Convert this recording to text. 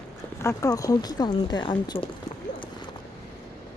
아까 거기가 안 돼, 안쪽.